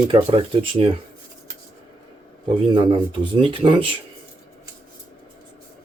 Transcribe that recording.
Praktycznie powinna nam tu zniknąć.